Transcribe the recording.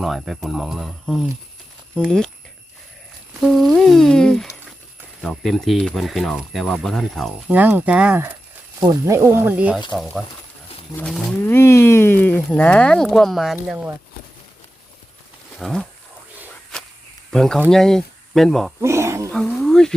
หน่อยไปปุ่นหมองหนึง นี่อีกอุ้ย ดอกเต็มที่เพิ่นพี่น้อง แต่ว่าบ่ทันเฒ่า นั่งจ้าผลในอุ้มผลอีก ถอยกล่องก่อน อุ้ยนั่นความหมานยังวะ เอ้าเพิ่งเขาใหญ่แม่นบ่ แม่น โอ้ย